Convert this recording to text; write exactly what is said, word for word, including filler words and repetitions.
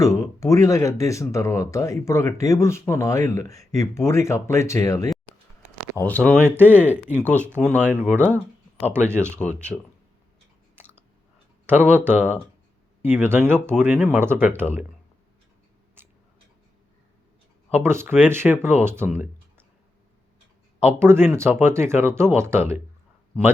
పూరీలాగా అద్దేసిన తర్వాత ఇప్పుడు ఒక table spoon oil ఈ పూరీకి అప్లై చేయాలి. అవసరమైతే ఇంకో స్పూన్ ఆయిల్ కూడా అప్లై చేసుకోవచ్చు. తర్వాత ఈ విధంగా పూరీని మడత పెట్టాలి. అప్పుడు స్క్వేర్ షేప్లో వస్తుంది. అప్పుడు దీన్ని చపాతీ కర్రతో వత్తాలి.